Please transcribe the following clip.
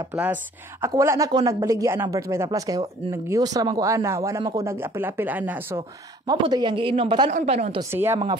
Plus. Ako wala na ko nagbaligya ng Birch Vita Plus kay nag-use ra man ko ana, wala man ko nag-apil-apil ana. So mao po to iyang giinom. Batanon pa noon to siya mga.